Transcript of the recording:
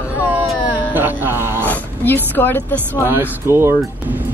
You scored at this one. I scored.